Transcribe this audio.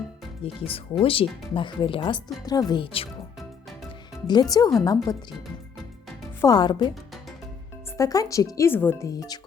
які схожі на хвилясту травичку. Для цього нам потрібно фарби, стаканчик із водичкою.